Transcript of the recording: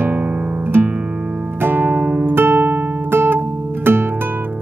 (no speech)